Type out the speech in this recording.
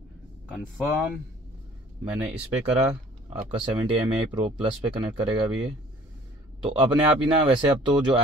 Confirm मैंने इस पे करा, आपका 70 MAI Pro Plus पे कनेक्ट करेगा अभी ये, तो अपने आप ही ना। वैसे अब तो जो